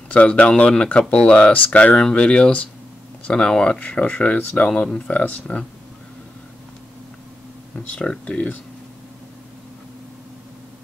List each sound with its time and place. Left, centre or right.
0.1 s speech: left
2.0 s speech: centre
4.8 s speech: centre
5.1 s speech: left
7.9 s speech: centre